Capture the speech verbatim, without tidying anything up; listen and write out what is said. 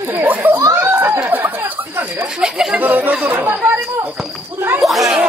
Turun, turun, turun.